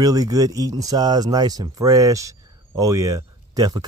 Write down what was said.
Really good eating size, nice and fresh. Oh yeah, definitely.